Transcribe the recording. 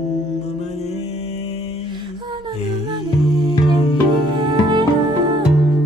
(no speech)